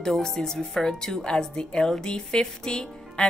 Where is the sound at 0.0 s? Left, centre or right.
Centre.